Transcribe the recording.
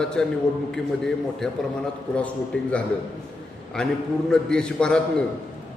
च्या निवडणुकीमध्ये मोठ्या प्रमाणात क्रॉस वोटिंग झालं आणि पूर्ण देशभरातनं.